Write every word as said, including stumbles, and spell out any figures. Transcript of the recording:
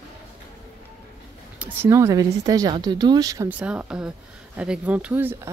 Sinon, vous avez les étagères de douche, comme ça, euh, avec ventouse.